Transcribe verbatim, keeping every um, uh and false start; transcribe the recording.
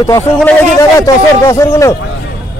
তসরগুলো দেখি দাদা, তসর তসরগুলো।